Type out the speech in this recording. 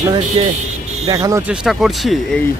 আপনাদেরকে দেখানোর চেষ্টা করছি এই।